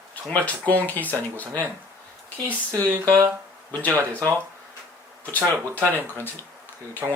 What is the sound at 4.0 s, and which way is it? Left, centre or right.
Speech, right.